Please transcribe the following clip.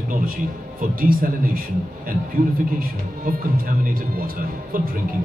Technology for desalination and purification of contaminated water for drinking.